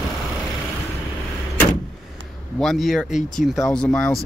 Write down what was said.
1 year, 18,000 miles.